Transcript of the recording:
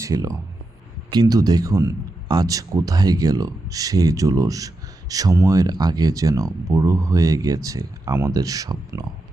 ছিল। কিন্তু দেখুন, আজ কোথায় গেল সেই জুলুস। সময়ের আগে যেন বুড়ো হয়ে গেছে আমাদের স্বপ্ন।